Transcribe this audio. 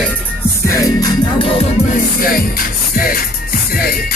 Skate, now rollerblade, skate, skate, skate.